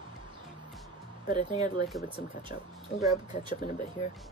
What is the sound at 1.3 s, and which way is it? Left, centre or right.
Speech, centre.